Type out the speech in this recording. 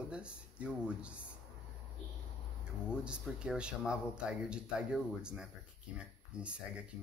E o Woods. O Woods porque eu chamava o Tiger de Tiger Woods, né? Pra quem me segue aqui.